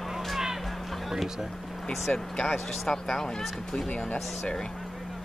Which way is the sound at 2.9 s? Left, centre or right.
Left.